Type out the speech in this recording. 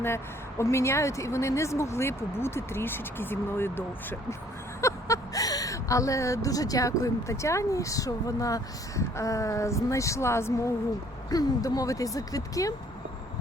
Мене обміняють, і вони не змогли побути трішечки зі мною довше. Але дуже дякуємо Тетяні, що вона знайшла змогу домовитись за квитки.